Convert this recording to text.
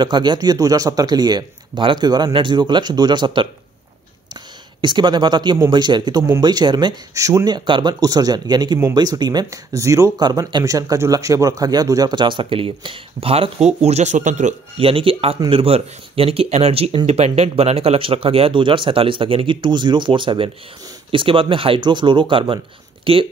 रखा गया, तो ये 2070 के लिए है। भारत के द्वारा नेट जीरो का लक्ष्य 2070। इसके बाद में बात आती है मुंबई शहर की। तो मुंबई शहर में शून्य कार्बन उत्सर्जन यानी कि मुंबई सिटी में zero carbon emission का जो लक्ष्य है वो रखा गया 2050 तक के लिए। भारत को ऊर्जा स्वतंत्र यानी कि आत्मनिर्भर यानी कि एनर्जी इंडिपेंडेंट बनाने का लक्ष्य रखा गया है 2047 तक, यानी कि 2047। इसके बाद में हाइड्रोफ्लोरोकार्बन के